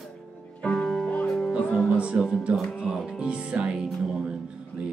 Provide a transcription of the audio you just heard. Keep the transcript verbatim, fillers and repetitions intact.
I found myself in Dog Park, East Side, Norman.